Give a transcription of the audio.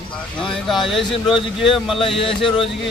ఇంకా వేసిన రోజుకి మళ్ళీ వేసే రోజుకి.